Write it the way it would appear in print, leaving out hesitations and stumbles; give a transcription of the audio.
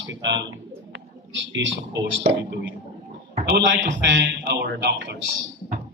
Hospital is supposed to be doing. I would like to thank our doctors.